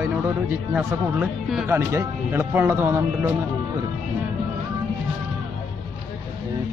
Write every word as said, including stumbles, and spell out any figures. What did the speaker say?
അതിനോടൊരു ജിജ്ഞാസ കൂടുതൽ കാണിക്കുക, എളുപ്പമുള്ള തോന്നണ്ടല്ലോ എന്ന് വരും.